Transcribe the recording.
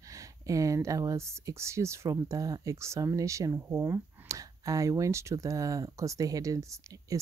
And I was excused from the examination hall. I went to the, because they had a